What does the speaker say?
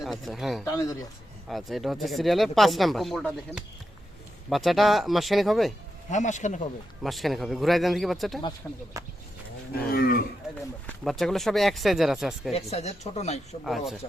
আচ্ছা, হ্যাঁ। টানে ধরে আছে। আচ্ছা, এটা হচ্ছে সিরিয়ালের 5 নাম্বার। কম্বলটা দেখেন। বাচ্চাটা মাসখানেক হবে? হ্যাঁ, মাসখানেক হবে। মাসখানেক হবে। ঘুরাই দেন দেখি বাচ্চাটা। মাসখানেক হবে। এই দেখেন। বাচ্চাগুলো সব এক সাইজের আছে আজকে। এক সাইজের, ছোট নাই, সব বড় বাচ্চা।